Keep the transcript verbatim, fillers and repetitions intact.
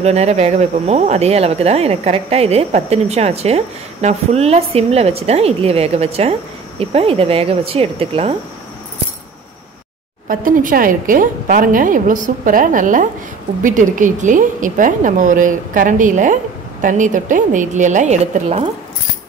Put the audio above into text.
எவ்வளோ நேரம் வேக வைப்போமோ அதே அளவுக்கு தான் எனக்கு கரெக்டாக இது பத்து நிமிஷம் ஆச்சு. நான் ஃபுல்லாக சிம்மில் வச்சு தான் இட்லியை வேக வச்சேன். இப்போ இதை வேக வச்சு எடுத்துக்கலாம். பத்து நிமிஷம் ஆயிருக்கு. பாருங்கள் எவ்வளோ சூப்பராக நல்லா உப்பிட்டு இருக்குது இட்லி. இப்போ நம்ம ஒரு கரண்டியில் தண்ணி தொட்டு இந்த இட்லியெல்லாம் எடுத்துடலாம்.